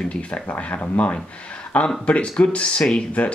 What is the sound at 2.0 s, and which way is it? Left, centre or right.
Speech, left.